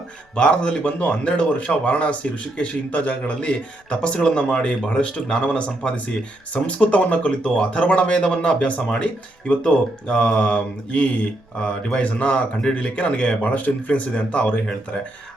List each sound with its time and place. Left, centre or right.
0.3 s speech: centre